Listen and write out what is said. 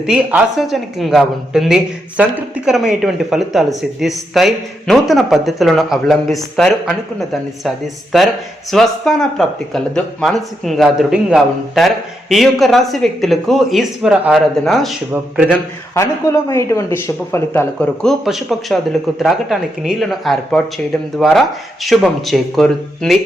ఆశాజనకంగా ఉంటుంది. సంతృప్తికరమైనటువంటి ఫలితాలు సిద్ధిస్తాయి. నూతన పద్ధతులను అవలంబిస్తారు. అనుకున్న దాన్ని సాధిస్తారు. స్వస్థాన ప్రాప్తి కలదు. మానసికంగా దృఢంగా ఉంటారు. ఈ యొక్క రాశి వ్యక్తులకు ఈశ్వర ఆరాధన శుభప్రదం. అనుకూలమైనటువంటి శుభ ఫలితాల కొరకు పశుపక్షాదులకు త్రాగటానికి నీళ్లను ఏర్పాటు చేయడం ద్వారా శుభం చేకూరుతుంది.